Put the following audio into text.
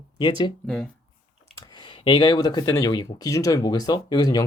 이해했지? 네. A가 1보다 클 때는 여기고 기준점이 뭐겠어? 여기서는 0.